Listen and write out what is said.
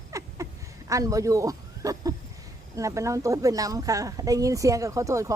อันบ่อยู่ นะไปน้ำตัวไปน้ำค่ะ ได้ยินเสียงก็ขอโทษขอ